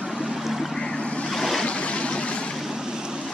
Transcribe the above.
(no speech)